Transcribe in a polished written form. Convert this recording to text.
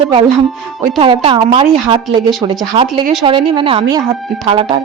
পারলাম ওই থালাটা আমারই হাত লেগে সরেছে, হাত লেগে সরেনি মানে আমি হাত থালাটা।